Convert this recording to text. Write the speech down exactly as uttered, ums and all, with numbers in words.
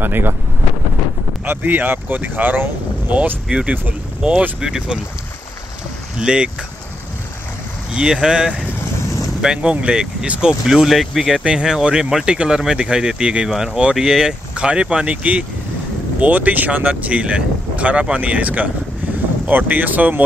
आने का। अभी आपको दिखा रहा हूँ most beautiful most beautiful lake. ये है पेंगोंग लेक, इसको ब्लू लेक भी कहते हैं और ये मल्टी कलर में दिखाई देती है कई बार। और ये खारे पानी की बहुत ही शानदार झील है, खारा पानी है इसका। और T S O.